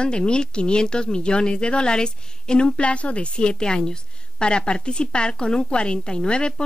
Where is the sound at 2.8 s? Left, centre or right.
Left.